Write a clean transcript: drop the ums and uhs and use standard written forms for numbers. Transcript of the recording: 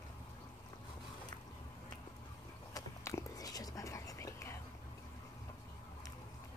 This is just my first video.